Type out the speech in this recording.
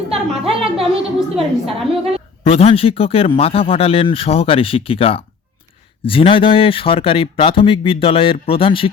তার মাথায় লাগবে আমি এটা বুঝতে পারিনি স্যার। আমি ওখানে প্রধান শিক্ষকের মাথা ফাটালেন সহকারী শিক্ষিকা। ঝিনাইদহে সরকারি প্রাথমিক বিদ্যালয়ের প্রধান।